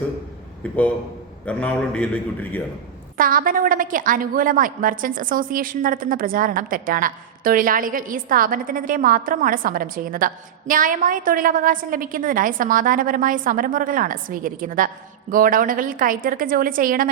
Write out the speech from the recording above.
ഇപ്പോൾ എറണാകുളം DLOക്ക് വിട്ടിരിക്കുകയാണ്. സ്ഥാപന ഉടമയ്ക്ക് അനുകൂലമായി മെർച്ചന്റ്സ് അസോസിയേഷൻ നടത്തുന്ന പ്രചാരണം തെറ്റാണ്. തൊഴിലാളികൾ ഈ സ്ഥാപനത്തിനെതിരെ മാത്രമാണ് സമരം ചെയ്യുന്നത്. ന്യായമായ തൊഴിലവകാശം ലഭിക്കുന്നതിനായി സമാധാനപരമായ സമരമുറകളാണ് സ്വീകരിക്കുന്നത്. ഗോഡൌണുകളിൽ കയറ്റിറക്ക് ജോലി ചെയ്യണമെന്ന്.